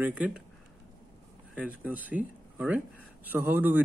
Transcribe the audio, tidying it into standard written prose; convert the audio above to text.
Break it, as you can see. All right, so how do we